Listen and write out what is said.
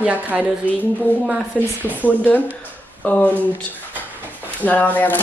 Ja keine Regenbogen-Muffins gefunden. Und na, da waren wir ja beim